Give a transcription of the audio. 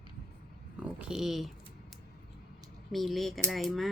โอเค มีเลขอะไรมา